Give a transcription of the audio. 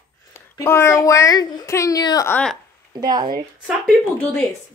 Or where can you the other? Some people do this.